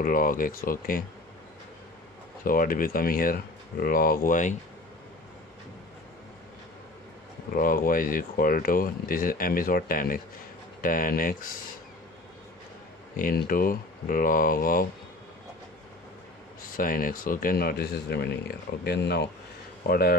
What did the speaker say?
Log x. Okay, so what become here? Log y is equal to, this is m is what? Tan x, tan x into log of sin x. Okay, now this is remaining here. Okay, now what I